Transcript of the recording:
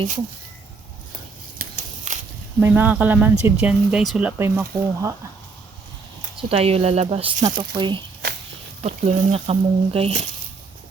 Ko. May mga kalamansi dyan, guys, wala pa'y makuha. So tayo lalabas na pa ko'y putlonon nga kamunggay.